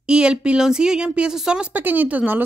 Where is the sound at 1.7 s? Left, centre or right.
Right.